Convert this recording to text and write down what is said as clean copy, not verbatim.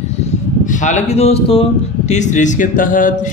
हालांकि दोस्तों T series के तहत।